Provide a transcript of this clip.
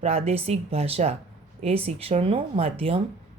પ્રાદેશિક ભાષા એ શિક્ષણનું માધ્યમ.